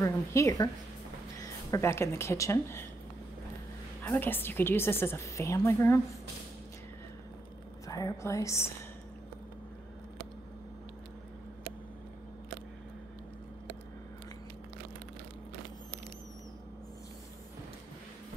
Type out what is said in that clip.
Room here. We're back in the kitchen. I would guess you could use this as a family room. Fireplace.